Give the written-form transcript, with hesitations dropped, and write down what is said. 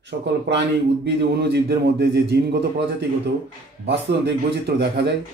সকল প্রাণী, উদ্ভিদ ও অণুজীবদের মধ্যে যে জিনগত, প্রজাতিগত, বাস্তুতান্ত্রিক বৈচিত্র্য দেখা যায়।